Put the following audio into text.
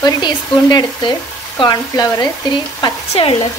ഒരു ടീസ്പൂണിന്റെ അടുത്ത് കോൺഫ്ലവർ ഇത്തിരി പച്ചവെള്ളത്തിൽ.